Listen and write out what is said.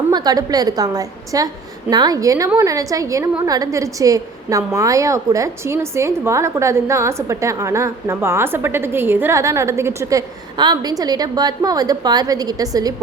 செம்ம கடுப்பில் இருக்காங்க. ச்சே, நான் என்னமோ நினச்சேன், என்னமோ நடந்துருச்சு. நான் மாயா கூட சீனு சேர்ந்து வாழக்கூடாதுன்னு தான் ஆசைப்பட்டேன். ஆனால் நம்ம ஆசைப்பட்டதுக்கு எதிராக தான் நடந்துக்கிட்டு இருக்கு அப்படின்னு சொல்லிட்டு பத்மா வந்து பார்வதி கிட்ட சொல்லி.